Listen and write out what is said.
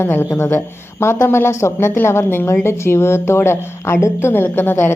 നൽകുന്നത്. മാത്രമല്ല, സ്വപ്നത്തിൽ അവർ നിങ്ങളുടെ ജീവിതത്തോട് അടുത്ത് നിൽക്കുന്ന തരത്തിൽ.